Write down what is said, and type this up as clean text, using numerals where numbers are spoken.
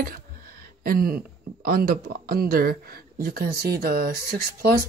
And on the under, you can see the 6 Plus.